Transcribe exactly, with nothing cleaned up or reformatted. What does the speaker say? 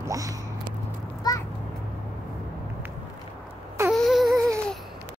But.